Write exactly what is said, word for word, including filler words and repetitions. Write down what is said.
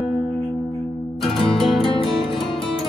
(no speech)